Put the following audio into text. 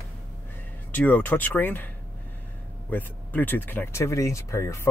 Duo touchscreen with Bluetooth connectivity to pair your phone.